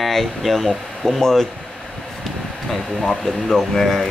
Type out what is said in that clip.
X 140. Này phù hợp đựng đồ nghề.